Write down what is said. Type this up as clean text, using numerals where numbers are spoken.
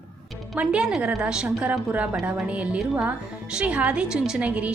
ಮಂಡ್ಯ ನಗರದ ಶಂಕರಪುರ ಬಡಾವಣೆಯಲ್ಲಿರುವ ಶ್ರೀ ಆದಿಚುಂಚನಗಿರಿ.